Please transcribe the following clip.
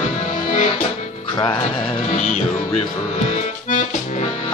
Cry me a river.